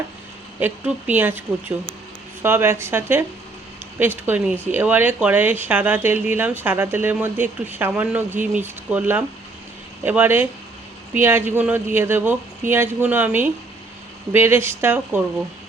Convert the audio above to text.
একটু পেঁয়াজ কুচো, সব একসাথে পেস্ট করে নিয়েছি। এবারে কড়াইয়ে সাদা তেল দিলাম। সাদা তেলের মধ্যে একটু সামান্য ঘি মিক্সড করলাম। এবারে পেঁয়াজগুলো দিয়ে দেবো। পেঁয়াজগুলো আমি বেরেস্তা করব।